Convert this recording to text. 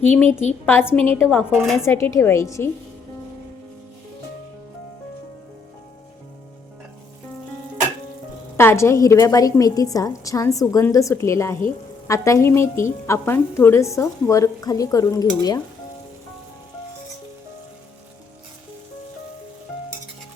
ही मेथी 5 मिनिटं वाफवण्यासाठी ठेवायची. ताज्या हिरव्या बारीक मेथीचा छान सुगंध सुटलेला आहे. आता ही मेथी आपण थोडंसं वर खाली करून घेऊया.